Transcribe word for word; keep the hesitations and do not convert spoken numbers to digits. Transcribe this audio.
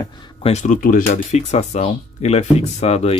Com a estrutura já de fixação, ele é fixado aí.